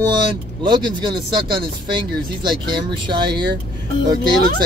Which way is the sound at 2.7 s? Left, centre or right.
Centre.